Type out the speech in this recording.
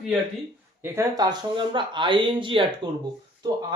ক্রিয়াটি এখানে তার সঙ্গে আমরা আইএনজি অ্যাড করব। তো।